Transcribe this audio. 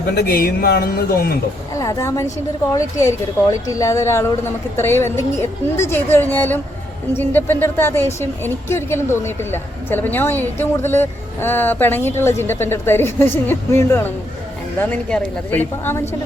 Game ആണെന്ന് തോന്നുന്നുണ്ടോ? അല്ല, അത് ആ മനുഷ്യന്റെ ഒരു ക്വാളിറ്റി ആയിരിക്കും. ഒരു ക്വാളിറ്റി ഇല്ലാതെ ഒരാളോട് നമുക്ക് ഇത്രയും എന്തെങ്കിലും എന്ത് ചെയ്തു കഴിഞ്ഞാലും ജിന്റപ്പന്റെ അടുത്ത് ആ ദേഷ്യം എനിക്കൊരിക്കലും തോന്നിയിട്ടില്ല. ചിലപ്പോൾ ഞാൻ ഏറ്റവും കൂടുതൽ പിണങ്ങിയിട്ടുള്ള ജിന്റപ്പന്റെ അടുത്തായിരിക്കും. പക്ഷെ ഞാൻ വീണ്ടും ഇണങ്ങും. എന്താണെന്ന് എനിക്കറിയില്ല. അത് ചിലപ്പോൾ ആ മനുഷ്യന്റെ.